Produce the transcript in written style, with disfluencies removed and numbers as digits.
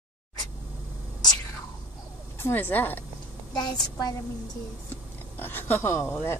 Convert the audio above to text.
What is that? That is Spider-Man juice. Oh, that.